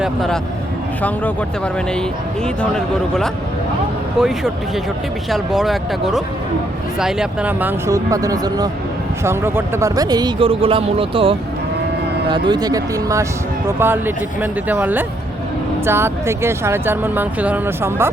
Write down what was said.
আপনারা সংগ্রহ করতে পারবেন এই ধরনের গরুগুলা। 65-66, বিশাল বড় একটা গরু। চাইলে আপনারা মাংস উৎপাদনের জন্য সংগ্রহ করতে পারবেন। এই গরুগুলা মূলত 2 থেকে 3 মাস প্রপারলি ট্রিটমেন্ট দিতে পারলে 4 থেকে 4.5 মণ মাংস ধরানো সম্ভব।